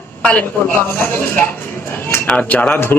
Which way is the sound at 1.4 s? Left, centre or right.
Left.